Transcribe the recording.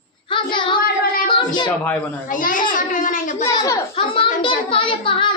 हाँ सर, इसका भाई बनाएगा। ये शॉर्ट में बनाएंगे। हम माउंटेन पहले पहाड़।